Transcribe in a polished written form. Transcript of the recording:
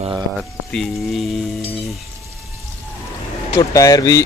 तो टायर भी।